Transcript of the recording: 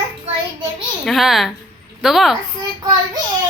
করে দেবি। হ্যাঁ, দেবো। করবি।